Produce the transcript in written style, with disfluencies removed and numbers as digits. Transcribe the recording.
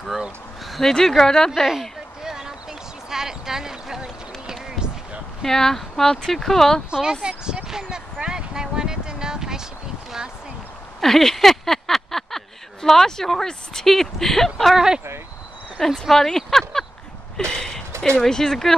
Grow. They do grow, don't they? I don't think she's had it done in probably 3 years. Yeah. Yeah, well, too cool. She has a chip in the front, and I wanted to know if I should be flossing. Floss your horse's teeth. All right. That's funny. Anyway, she's a good